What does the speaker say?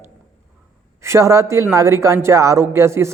शहरातील नागरिकांच्या आरोग्याशी.